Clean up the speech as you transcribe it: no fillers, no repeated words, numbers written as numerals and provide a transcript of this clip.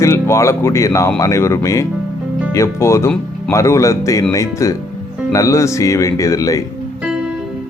வாழக்கூடிய நாம் அனைவருமே எப்போதும் மறு உலகத்தை நினைத்து நல்லது செய்ய வேண்டியதில்லை.